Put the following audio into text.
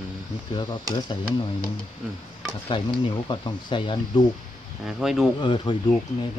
มีเกลือก็เอาเกลือใส่ให้หน่อยนึง ถ้าไก่มันเหนียวก็ต้องใส่อันดูก ถ้วยดูก เออ ถ้วยดูกนี่